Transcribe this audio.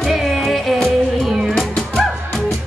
Name.